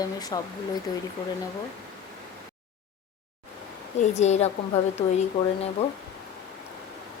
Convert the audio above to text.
আমি সবগুলোই তৈরি করে নেব। এই যে এরকমভাবে তৈরি করে নেব।